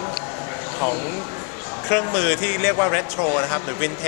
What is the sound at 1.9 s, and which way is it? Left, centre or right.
A man's voice, left.